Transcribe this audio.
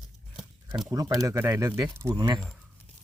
คันขุดลงไปเลิกก็ได้เลิกเด้พูดมึงเนี่ย